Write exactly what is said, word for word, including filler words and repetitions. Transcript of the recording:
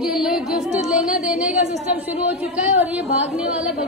Gift लेना देने का सिस्टम शुरू हो चुका है और ये भागने वाला।